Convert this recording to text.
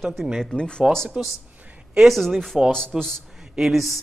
Constantemente linfócitos. Esses linfócitos, eles